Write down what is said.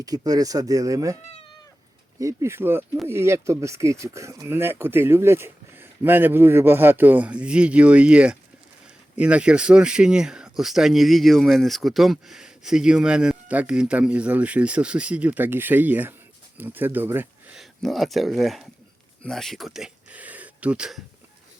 Які пересадили ми. І пішло. Ну і як то без кицюк. Мене коти люблять. У мене дуже багато відео є і на Херсонщині. Останнє відео у мене з котом сидів у мене. Так він там і залишився в сусідів, так і ще є. Ну, це добре. Ну, а це вже наші коти. Тут.